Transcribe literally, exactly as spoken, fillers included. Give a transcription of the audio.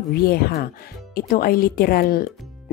Vieja. Ito ay literal.